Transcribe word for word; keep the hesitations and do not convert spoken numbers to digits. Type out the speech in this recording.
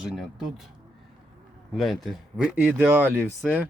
Тут, гляньте, в ідеалі все.